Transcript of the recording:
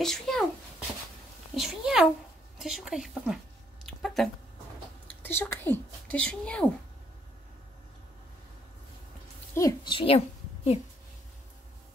Is voor jou. Is voor jou. Het is oké. Pak maar. Pak dan. Het is oké. Het is van jou. Hier, het is van jou. Hier.